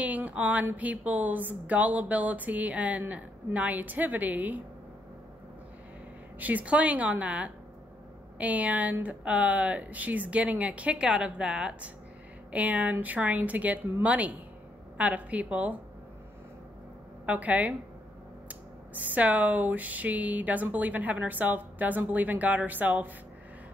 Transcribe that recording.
On people's gullibility and naivety. She's playing on that, and she's getting a kick out of that and trying to get money out of people. Okay. So she doesn't believe in heaven herself, doesn't believe in God herself.